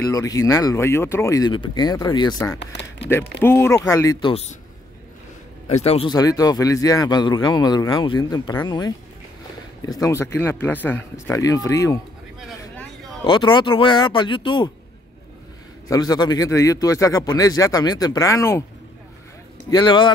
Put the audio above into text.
El original, hay otro, y de mi pequeña traviesa, de puro Jalitos. Ahí estamos, un saludito, feliz día. Madrugamos, madrugamos bien temprano, ¿eh? Ya estamos aquí en la plaza, está bien frío. Otro, voy a agarrar para el YouTube. Saludos a toda mi gente de YouTube. Está el japonés ya también temprano. Ya le va a dar.